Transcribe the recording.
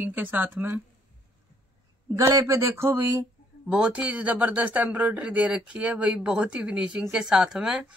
के साथ में। गले पे देखो भाई, बहुत ही जबरदस्त एम्ब्रॉयडरी दे रखी है भाई, बहुत ही फिनिशिंग के साथ में।